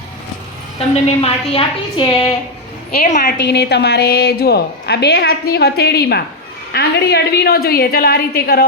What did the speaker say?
તમને મેં માટી આપી છે, એ માટીને તમારે જુઓ, આ બે હાથની હથેળીમાં આંગળી અડવી ન જોઈએ. ચલો, આ રીતે કરો.